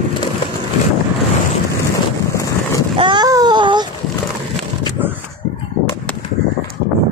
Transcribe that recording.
Ah.